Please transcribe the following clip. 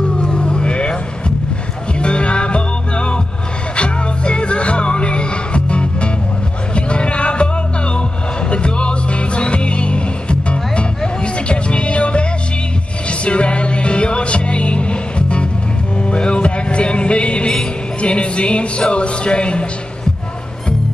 Well, you and I both know the house is haunted. You and I both know the ghost is me. Used to catch me in your bed sheets, just to rattle your chain. Well, back then, baby, didn't seem so strange.